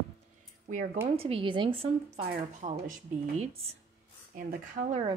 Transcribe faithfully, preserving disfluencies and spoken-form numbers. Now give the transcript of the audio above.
We are going to be using some fire polish beads, and the color of